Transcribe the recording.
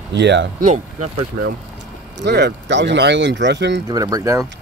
Yeah. No, not fresh mayo. Look at that Thousand Island dressing. Give it a breakdown.